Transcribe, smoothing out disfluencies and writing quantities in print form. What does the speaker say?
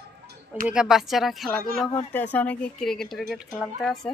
ওই জায়গায় বাচ্চারা খেলাধুলা করতে আছে, অনেকে ক্রিকেট টিকেট খেলাতে আছে।